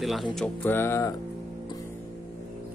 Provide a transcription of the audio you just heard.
Langsung coba.